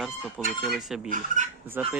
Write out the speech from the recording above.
Получилися білі.